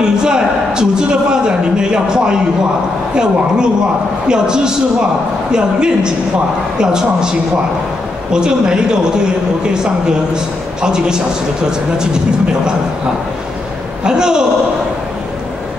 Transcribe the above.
你在组织的发展里面要跨域化，要网络化，要知识化，要愿景化，要创新化。我这个每一个我可以上个好几个小时的课程，那今天都没有办法啊。然后。